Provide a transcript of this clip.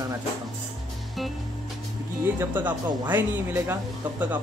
चाहता हूँ, क्योंकि ये जब तक आपका वाई नहीं मिलेगा तब तक आप।